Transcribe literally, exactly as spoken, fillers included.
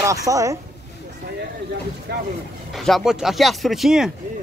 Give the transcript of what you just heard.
Araçá, é? Isso aí é jabuticaba, né? Jabuticaba. Aqui é as frutinhas?